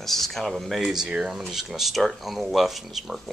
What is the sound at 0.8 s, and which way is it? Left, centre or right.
Speech, centre.